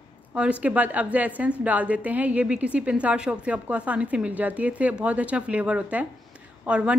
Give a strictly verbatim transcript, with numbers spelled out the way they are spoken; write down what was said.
और इसके बाद अफ़ज़ा एसेंस डाल देते हैं। ये भी किसी पंसार शॉप से आपको आसानी से मिल जाती है, इससे बहुत अच्छा फ्लेवर होता है। और वन।